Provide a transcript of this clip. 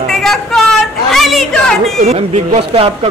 देगा कौन? अली गोनी। Ma'am, big boss पे आपका।